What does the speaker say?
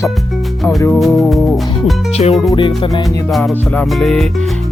ഒരു ഉച്ചയോടുകൂടി തന്നെ ഇനി ദാറുസലാമിലെ